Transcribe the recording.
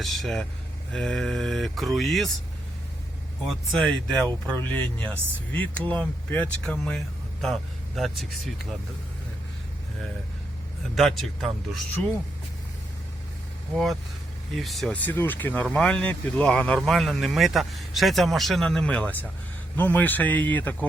Ще круїз. Оце йде управління світлом, печками, та датчик світла, датчик там дощу. От, і все. Сідушки нормальні, підлога нормальна, не мита. Ще ця машина не милася. Ну, ми ще її тако.